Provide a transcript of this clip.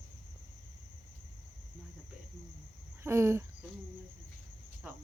มาแต่ 8 โมง เออ จักโมงแล้ว